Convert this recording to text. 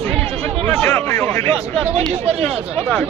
Я привел милицию.